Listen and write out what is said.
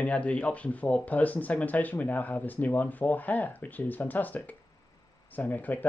Only had the option for person segmentation, we now have this new one for hair, which is fantastic. So I'm going to click